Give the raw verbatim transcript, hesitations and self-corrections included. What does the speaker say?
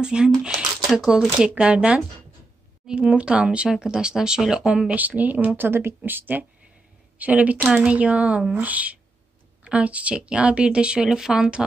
Yani kakaolu keklerden. Yumurta almış arkadaşlar. Şöyle on beşli yumurta da bitmişti. Şöyle bir tane yağ almış. Ayçiçek yağı. Bir de şöyle Fanta.